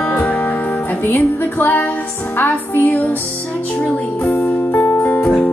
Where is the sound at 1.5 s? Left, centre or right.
Left.